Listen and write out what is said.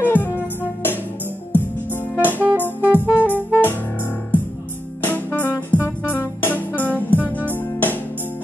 (no speech)